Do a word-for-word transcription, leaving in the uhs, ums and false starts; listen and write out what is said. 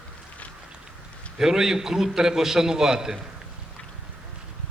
Героїв Крут треба шанувати.